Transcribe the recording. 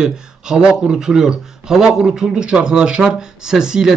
Hava kurutuluyor. Hava kurutuldukça arkadaşlar sesi.